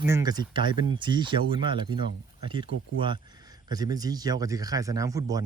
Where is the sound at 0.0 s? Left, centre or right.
Centre.